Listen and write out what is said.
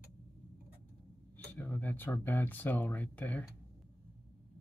So that's our bad cell right there.